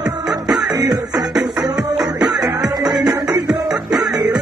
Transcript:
Kirot sa puso, ikaw ay nabigo.